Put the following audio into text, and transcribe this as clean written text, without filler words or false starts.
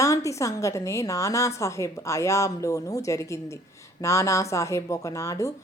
ఇలాంటి సంఘటనే నానాసాహెబ్ హయాంలోనూ జరిగింది. నానాసాహెబ్ ఒకనాడు.